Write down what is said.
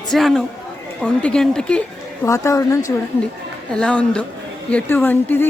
మధ్యాహ్నం 1 గంటకి వాతావరణం చూడండి ఎలా ఉందో. ఎటువంటిది.